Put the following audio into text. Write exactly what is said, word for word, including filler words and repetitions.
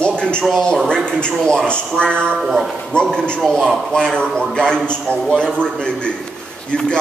Flow control or rate control on a sprayer or a row control on a planter or guidance or whatever it may be. You've got